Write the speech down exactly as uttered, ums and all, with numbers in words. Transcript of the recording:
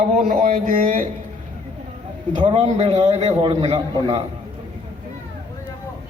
ᱟᱵᱚ ᱱᱚᱜᱼᱚᱭ ᱡᱮ ᱫᱷᱚᱨᱚᱢ ᱵᱮᱲᱦᱟᱭ ᱨᱮ ᱦᱚᱲ ᱢᱮᱱᱟᱜ ᱵᱚᱱᱟ᱾